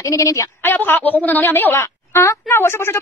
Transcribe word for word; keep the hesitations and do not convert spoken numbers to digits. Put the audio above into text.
点点点点点！哎呀，不好，我红红的能量没有了啊！那我是不是就？